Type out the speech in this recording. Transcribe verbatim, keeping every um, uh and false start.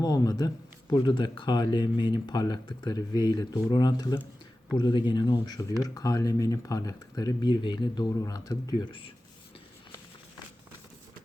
Olmadı. Burada da K L M'nin parlaklıkları V ile doğru orantılı. Burada da gene ne olmuş oluyor? K L M'nin parlaklıkları bir V ile doğru orantılı diyoruz.